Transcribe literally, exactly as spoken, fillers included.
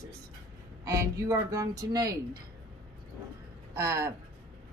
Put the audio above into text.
And you are going to need uh,